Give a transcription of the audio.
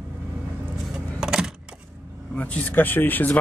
Naciska się i się